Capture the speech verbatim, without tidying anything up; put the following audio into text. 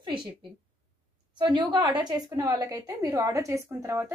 Free shipping. So న్యూగా order చేసుకున్న వాళ్ళకైతే మీరు ఆర్డర్ చేసుకున్న తర్వాత.